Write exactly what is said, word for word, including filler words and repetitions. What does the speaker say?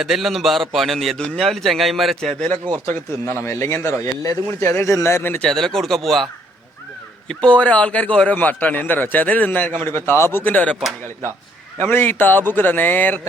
ചെതലിനൊന്നും വേറെ പണിയൊന്നും ഇല്ല. ദുന്യാവിൽ ചങ്ങായിമാരെ ചെതലൊക്കെ കുറച്ചൊക്കെ തിന്നണം. അല്ലെങ്കിൽ എന്താ പറയുക, എല്ലാതും കൂടി ചെതൽ തിന്നായിരുന്നെ ചെതലൊക്കെ കൊടുക്കാൻ പോവാ. ഇപ്പൊ ഓരോ ആൾക്കാർക്ക് ഓരോ മട്ടാണ്. എന്താ പറയുക, ചെതൽ തിന്നായിരിക്കാൻ വേണ്ടി ഇപ്പൊ താബൂക്കിന്റെ ഓരോ പണികൾ. ഇതാ നമ്മൾ ഈ താബൂക്ക് ഇതാ നേരത്തെ.